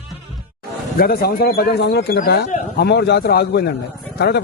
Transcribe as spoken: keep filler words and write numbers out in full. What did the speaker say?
గత సంవత్సరం పదిహేను సంవత్సరాల కిందట అమ్మవారి జాతర ఆగిపోయిందండి. తర్వాత.